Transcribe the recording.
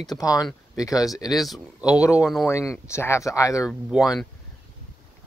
Upon, because it is a little annoying to have to either one.